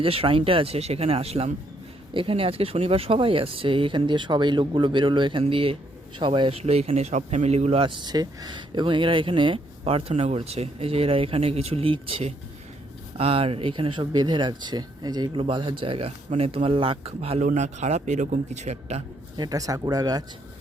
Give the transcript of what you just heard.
যে শ্রাইনটা আছে সেখানে আসলাম। এখানে আজকে শনিবার সবাই আসছে, এখান দিয়ে সবাই লোকগুলো বেরোলো, এখান দিয়ে সবাই আসলো, এখানে সব ফ্যামিলিগুলো আসছে এবং এরা এখানে প্রার্থনা করছে। এই যে এরা এখানে কিছু লিখছে আর এখানে সব বেঁধে রাখছে। এই যে এগুলো বাঁধার জায়গা, মানে তোমার লাক ভালো না খারাপ এরকম কিছু একটা। এটা সাকুরা গাছ।